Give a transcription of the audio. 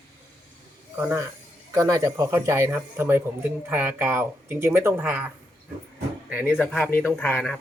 ก็น่าจะพอเข้าใจนะครับทำไมผมถึงทากาว จริงๆไม่ต้องทา แต่อันนี้สภาพนี้ต้องทานะครับ